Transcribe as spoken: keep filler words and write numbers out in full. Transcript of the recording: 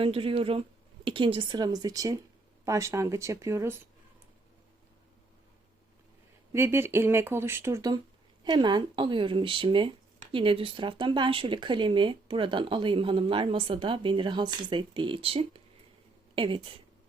Döndürüyorum. İkinci sıramız için başlangıç yapıyoruz. Ve bir ilmek oluşturdum. Hemen alıyorum işimi. Yine düz taraftan ben şöyle kalemi buradan alayım hanımlar, masada beni rahatsız ettiği için. Evet.